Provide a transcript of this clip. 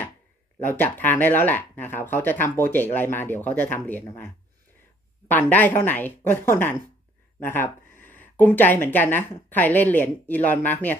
เราจับทางได้แล้วแหละนะครับเขาจะทำโปรเจกต์อะไรมาเดี๋ยวเขาจะทำเหรียญออกมา ปั่นได้เท่าไหนก็เท่านั้น นะครับ กลุ้มใจเหมือนกันนะ ใครเล่นเหรียญอีลอนมัสก์เนี่ย